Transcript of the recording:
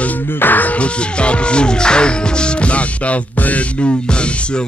Nigga, what you thought that it was over? Knocked off brand new 97.